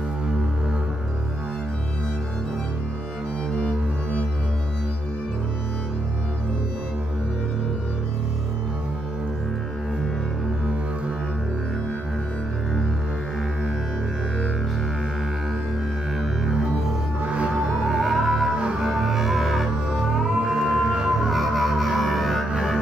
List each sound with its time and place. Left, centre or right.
17.2 s music: right
17.8 s music: centre